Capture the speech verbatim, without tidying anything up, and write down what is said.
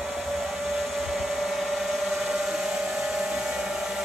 (no speech)